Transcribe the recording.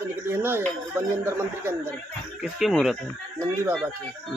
निकली है ना ये बनी अंदर मंदिर के अंदर। किसकी मूर्त है? नंदी बाबा की।